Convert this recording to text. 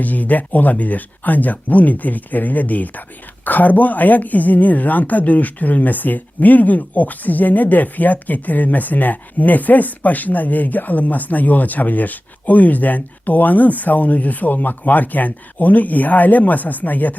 De olabilir. Ancak bu nitelikleriyle değil tabii. Karbon ayak izinin ranta dönüştürülmesi bir gün oksijene de fiyat getirilmesine, nefes başına vergi alınmasına yol açabilir. O yüzden doğanın savunucusu olmak varken onu ihale masasına.